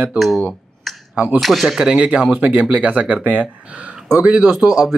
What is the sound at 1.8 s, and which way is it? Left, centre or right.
Speech, centre.